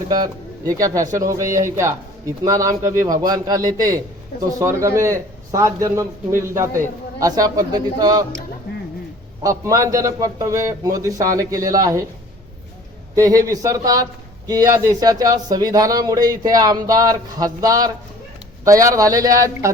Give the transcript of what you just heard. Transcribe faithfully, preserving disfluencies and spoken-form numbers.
कर, ये क्या फैशन हो गई है क्या? इतना नाम कभी भगवान का लेते तो स्वर्ग में सात जन्म मिल जाते. अशा पद्धतीचं अपमानजनक वक्तव्य मोदी शहाने केलेलं आहे. ते हे विसरतात की या देशाच्या संविधानामुळे इथे आमदार, खासदार तयार झालेले आहेत.